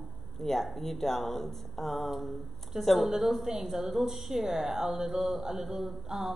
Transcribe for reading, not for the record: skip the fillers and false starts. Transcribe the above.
Yeah, you don't. Just the little things, a little share, a little.